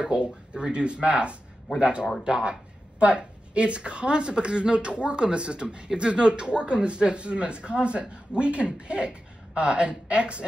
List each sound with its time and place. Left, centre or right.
0.0 s a man's voice: right